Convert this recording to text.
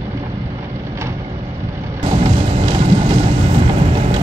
(no speech)